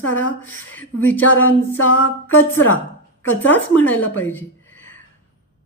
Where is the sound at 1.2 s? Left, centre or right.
Left.